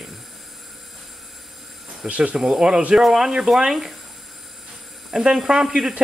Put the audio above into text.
The system will auto-zero on your blank and then prompt you to